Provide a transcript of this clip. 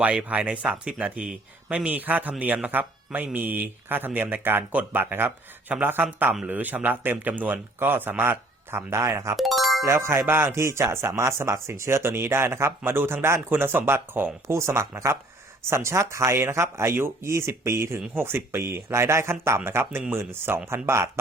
ไวภายใน 30 นาที ไม่มีค่าธรรมเนียมนะครับ ไม่มีค่าธรรมเนียมในการกดบัตรนะครับชำระขั้นต่ำหรือชำระเต็มจำนวนก็สามารถทำได้นะครับ แล้วใครบ้างที่จะสามารถสมัครสินเชื่อตัวนี้ได้นะครับ มาดูทางด้านคุณสมบัติของผู้สมัครนะครับ สัญชาติไทยนะครับ อายุ 20 ปีถึง 60 ปี รายได้ขั้นต่ำนะครับ 12,000 บาท